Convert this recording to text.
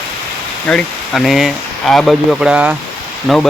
Ready? અને આ બાજુ આપણા 9.